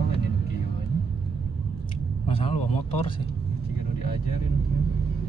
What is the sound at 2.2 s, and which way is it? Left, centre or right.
Speech, centre.